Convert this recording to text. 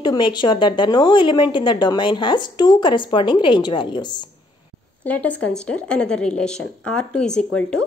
To make sure that the no element in the domain has two corresponding range values. Let us consider another relation. R2 is equal to